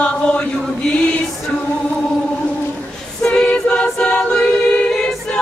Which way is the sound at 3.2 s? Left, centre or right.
Centre.